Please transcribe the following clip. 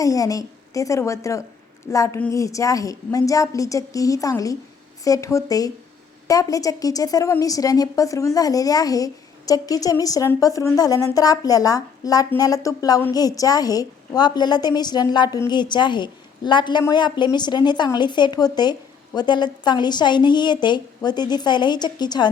साहाय्याने ते सर्वत्र लाटून घ्यायचे आहे, म्हणजे आपली चक्की ही चांगली सेट होते. ते आपले चक्कीचे सर्व मिश्रण हे पसरून झालेले आहे. चक्कीचे मिश्रण पसरून झाल्यानंतर आपल्याला लाटण्याला तूप लावून घ्यायचे आहे व आपल्याला ते मिश्रण लाटून घ्यायचे आहे. लाटल्यामुळे आपले मिश्रण हे चांगले सेट होते व त्याला चांगली शाईनही येते व ते दिसायलाही चक्की छान.